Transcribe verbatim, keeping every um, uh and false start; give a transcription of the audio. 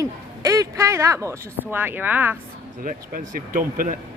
Who'd pay that much just to wipe your ass? It's an expensive dump, innit?